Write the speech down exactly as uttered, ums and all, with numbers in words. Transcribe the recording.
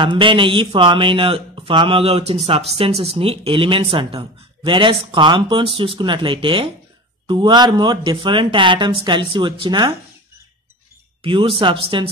Combine అయ్యి form అయిన form అవగా వచ్చిన సబ్స్టెన్సెస్ ని ఎలిమెంట్స్ అంటాం. వేరాస్ కాంపౌండ్స్ చూసుకున్నట్లయితే two or more different atoms కలిసి వచ్చిన ప్యూర్ సబ్స్టెన్స్.